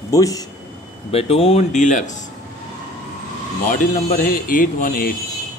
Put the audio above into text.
Bush Baton deluxe, model number है 818।